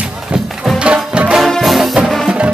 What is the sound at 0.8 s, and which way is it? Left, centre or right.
Music, right.